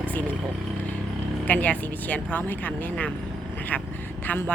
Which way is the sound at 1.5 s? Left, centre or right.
Left.